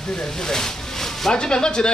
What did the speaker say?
这边，来这边阁一个。